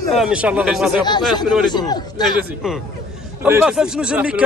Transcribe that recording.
إن شاء الله. الله يرحم الوالدين. الله يجازيك. Tamɣart-a teznuza mika.